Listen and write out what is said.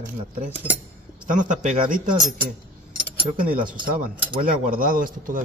La 13. Están hasta pegaditas de que creo que ni las usaban. Huele a guardado esto todavía.